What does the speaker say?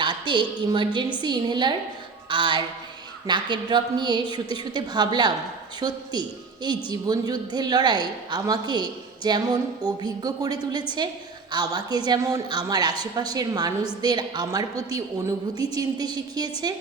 রাতে emergency inhaler আর নাকের drop নিয়ে শুতে শুতে ভাবলাম, সত্যি এই জীবনযুদ্ধের লড়াই আমাকে যেমন অভিজ্ঞ করে তুলেছে, আমাকে যেমন আমার আশেপাশের মানুষদের আমার প্রতি অনুভূতি চিনতে শিখিয়েছে।